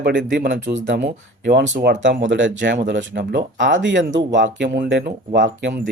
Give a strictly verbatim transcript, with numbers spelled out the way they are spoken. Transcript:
రాయబడింది మనం చూద్దాము. యోహాను సువార్త మొదటి అధ్యాయం మొదటి వచనంలో, ఆది యందు వాక్యం ఉండెను, వాక్యం.